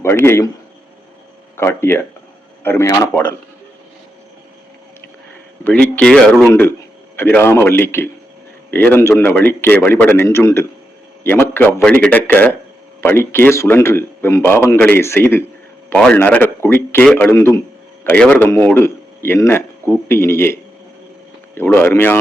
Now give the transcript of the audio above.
வழியையும் காட்டிய அருமையான பாடல். விழிக்கே அருளுண்டு அபிராம வல்லிக்கு, வேதம் சொன்ன வழிக்கே வழிபட நெஞ்சுண்டு, எமக்கு அவ்வழி கிடக்க பழிக்கே சுழன்று வெம்பாவங்களே செய்து பாழ் நரகக் குழிக்கே அழுந்தும் கயவர் தம்மோடு என்ன கூட்டு இனியே. எவ்வளோ அருமையான.